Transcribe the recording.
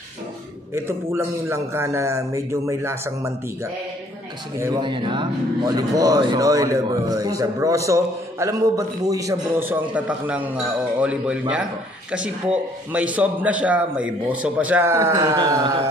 Ito po lang yung langka na medyo may lasang mantika. Kasi ginagawa niya na olive oil, olive oil. Sabroso. Alam mo ba't buhay Sabroso ang tatak ng olive oil niya? Kasi po, may sob na siya, may boso pa siya.